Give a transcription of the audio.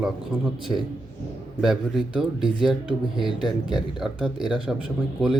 লক্ষণ হচ্ছে ব্যবহৃত desire to be held and carried, অর্থাৎ এরা সবসময় কোলে।